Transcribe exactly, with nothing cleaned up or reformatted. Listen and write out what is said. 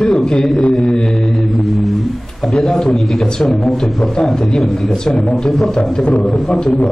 Credo che eh, abbia dato un'indicazione molto importante, dia un'indicazione molto importante proprio per quanto riguarda.